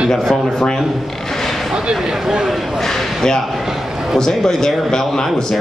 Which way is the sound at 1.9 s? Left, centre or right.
Centre.